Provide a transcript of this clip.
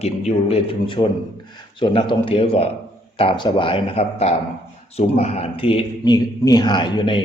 กินอยู่โรงเรียนชุมชน ส่วนนักท่องเที่ยวก็ตามสบายนะครับ ตามซุ้มอาหารที่มีหายอยู่ใน